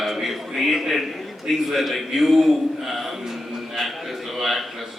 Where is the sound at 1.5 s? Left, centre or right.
Centre.